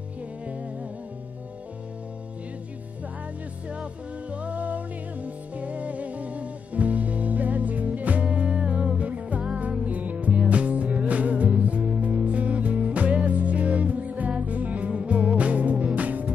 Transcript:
Care? Did you find yourself alone and scared that you never find the answers to the questions that you hold?